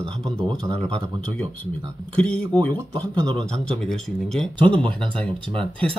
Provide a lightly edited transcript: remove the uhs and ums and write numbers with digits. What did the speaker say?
한 번도 전화를 받아본 적이 없습니다. 그리고 이것도 한편으로는 장점이 될 수 있는 게, 저는 뭐 해당 사항이 없지만 퇴사